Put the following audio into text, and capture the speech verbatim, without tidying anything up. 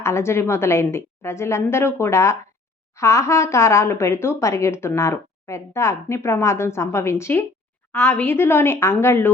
అలజడి మొదలైంది. ప్రజలందరూ కూడా హాహాకారాలు పెడుతూ పరిగెడుతున్నారు. పెద్ద అగ్ని ప్రమాదం సంభవించి ఆ వీధిలోని అంగళ్ళు.